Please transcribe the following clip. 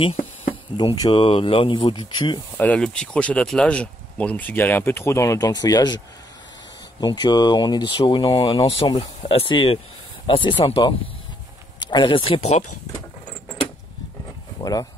Donc là au niveau du cul, elle a le petit crochet d'attelage. Bon, je me suis garé un peu trop dans le feuillage. Donc on est sur un ensemble assez sympa. Elle reste très propre. Voilà.